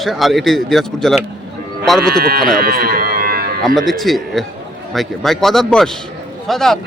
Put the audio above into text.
আর এটি দিনাজপুর জেলার পার্বতীপুর থানায় অবস্থিত। আমরা দেখছি ভাইকে। ভাই, কয় দাঁত বয়স? 6 দাঁত।